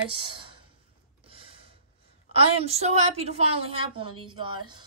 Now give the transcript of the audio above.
I am so happy to finally have one of these guys.